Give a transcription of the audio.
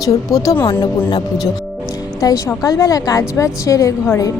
প্রথম অন্নপূর্ণা পুজো। তাই সকালবেলা কাজবাজ সেরে ঘরে।